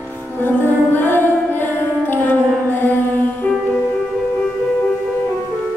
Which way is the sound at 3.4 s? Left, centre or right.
Centre.